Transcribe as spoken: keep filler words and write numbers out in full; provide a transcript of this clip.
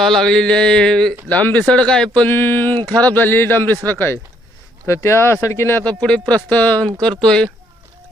लागलेली आहे. डांबरी सडक आहे, पण खराब झालेली डांबरी सडक आहे. तर त्या सडकीने आता पुढे प्रस्थान करतोय.